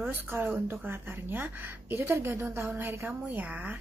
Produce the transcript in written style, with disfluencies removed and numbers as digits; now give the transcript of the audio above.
Terus kalau untuk latarnya, itu tergantung tahun lahir kamu ya.